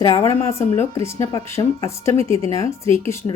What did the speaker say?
శ్రావణ మాసంలో కృష్ణపక్షం అష్టమి తిథిన శ్రీకృష్ణుడు.